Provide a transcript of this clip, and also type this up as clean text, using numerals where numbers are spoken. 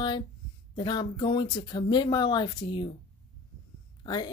That I'm going to commit my life to you. I